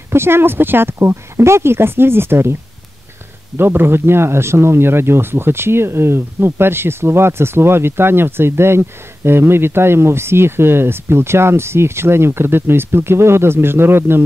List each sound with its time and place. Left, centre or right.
0.1 s speech: right
3.5 s speech: right